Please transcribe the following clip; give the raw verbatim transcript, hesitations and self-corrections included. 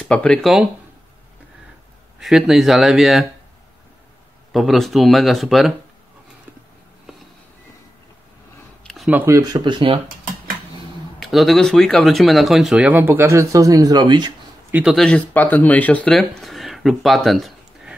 Z papryką. W świetnej zalewie. Po prostu mega super. Smakuje przepysznie. Do tego słoika wrócimy na końcu. Ja wam pokażę, co z nim zrobić. I to też jest patent mojej siostry lub patent.